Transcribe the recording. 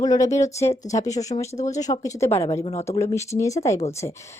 ওরা বেরোচ্ছে, তো ঝাঁপি শ্বশুরমশাই তো বলছে সব কিছুতে বাড়াবাড়ি, মানে অতগুলো মিষ্টি নিয়েছে তাই বলছে।